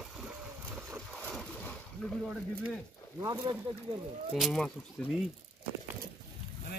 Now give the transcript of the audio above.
কোন মাছ উঠছে রে?